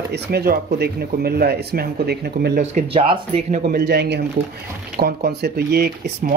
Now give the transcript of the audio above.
इसमें जो आपको देखने को मिल रहा है, इसमें हमको देखने को मिल रहा है उसके जार्स देखने को मिल जाएंगे हमको कौन कौन से। तो ये एक स्मॉल।